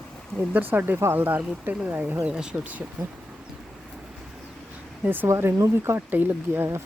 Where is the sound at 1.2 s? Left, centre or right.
Right.